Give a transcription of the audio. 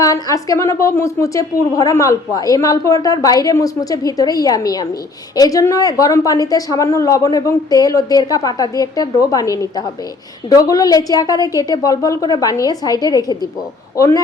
আজকে বানাবো মুচমুচে পুর ভরা মালপোয়া। এই মালপোয়াটার বাইরে মুচমুচে, ভিতরে ইয়ামি ইয়ামি। এই জন্য গরম পানিতে সামান্য লবণ এবং তেল ও 1.5 কাপ আটা দিয়ে একটা ডো বানিয়ে নিতে হবে। ডোগুলো লেচি আকারে কেটে বল বল করে বানিয়ে সাইডে রেখে দিব। অন্য